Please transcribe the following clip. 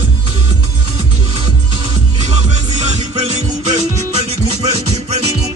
Ni mapenzi ya nipe nikupe, nipe nikupe, nipe nikupe.